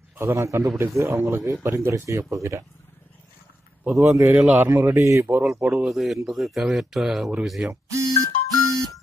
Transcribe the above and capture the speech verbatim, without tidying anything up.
அதை நான் கண்டுபிடித்து அவங்களுக்கு பரிந்துரை செய்ய போகிறேன். பொதுவாக இந்த ஏரியாவில் அறநூறு அடி போர்வெல் போடுவது என்பது தேவையற்ற ஒரு விஷயம்.